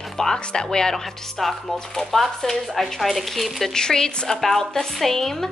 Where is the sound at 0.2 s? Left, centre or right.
Centre.